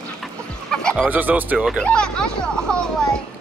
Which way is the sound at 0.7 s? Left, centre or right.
Centre.